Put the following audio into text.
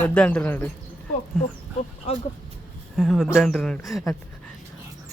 వద్దంటున్నాడు, వద్దంటున్నాడు.